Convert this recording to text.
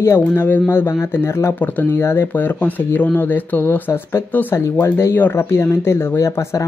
Una vez más van a tener la oportunidad de poder conseguir uno de estos dos aspectos. Al igual de ello, rápidamente les voy a pasar a